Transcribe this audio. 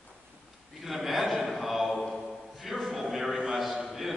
You can imagine how fearful Mary must have been.